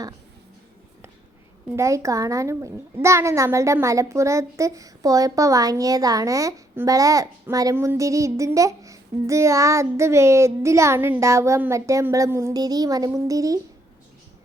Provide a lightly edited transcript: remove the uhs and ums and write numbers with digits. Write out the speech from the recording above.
ഉണ്ടായി കാണാനും ഭംഗി. ഇതാണ് നമ്മളുടെ മലപ്പുറത്ത് പോയപ്പോൾ വാങ്ങിയതാണ് നമ്മളെ മരമുന്തിരി. ഇതിന്റെ ഇത് ഇതിലാണ് ഉണ്ടാവുക മറ്റേ നമ്മളെ മുന്തിരി, മരമുന്തിരി.